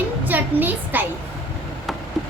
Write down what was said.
Chutney style.